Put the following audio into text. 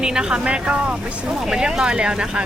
นี่นะคะแม่ก็ไปซื้อหมวกมาเรียบร้อยแล้วนะคะ